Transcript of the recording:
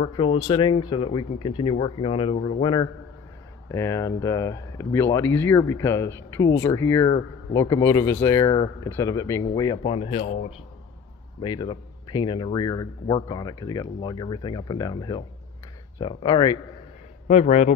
Workville is sitting so that we can continue working on it over the winter. And it'll be a lot easier because tools are here, locomotive is there, instead of it being way up on the hill, which made it a pain in the rear to work on it because you got to lug everything up and down the hill. So, all right, I've rattled.